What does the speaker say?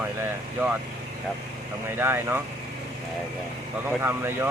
อยแหละยอด ครับ ทำไงได้เนาะ ใช่ใช่ เราต้องทำอะไรยอด